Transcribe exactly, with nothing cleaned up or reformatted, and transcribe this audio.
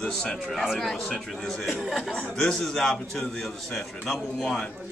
This century. I don't even know what century this is. But this is the opportunity of the century. Number one,